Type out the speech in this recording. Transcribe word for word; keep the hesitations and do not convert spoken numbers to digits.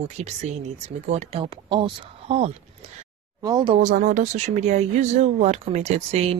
We'll keep saying it. May God help us all. Well, there was another social media user who had commented saying,